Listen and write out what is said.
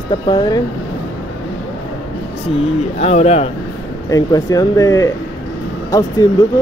Está padre. Sí, ahora, en cuestión de Austin Butler.